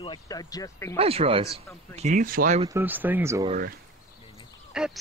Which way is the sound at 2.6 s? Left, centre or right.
Centre.